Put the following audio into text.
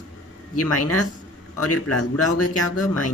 ये माइनस और ये प्लस गुणा होगा क्या होगा?